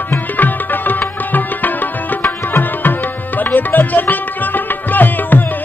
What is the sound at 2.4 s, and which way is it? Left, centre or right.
Music, left.